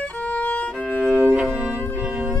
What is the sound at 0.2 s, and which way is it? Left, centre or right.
Violin, left.